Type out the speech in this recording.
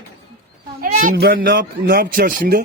Şimdi ben ne yapacağız şimdi?